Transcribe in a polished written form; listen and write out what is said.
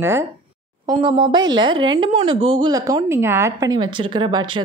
உங்கள் மொபைலில் 2-3 Google account நீங்கள் ஆட் பண்ணி வச்சுருக்கிற பட்ச.